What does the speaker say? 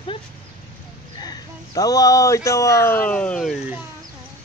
ទៅហើយទៅហើយ។